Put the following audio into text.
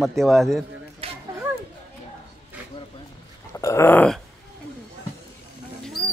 Te iba a decir.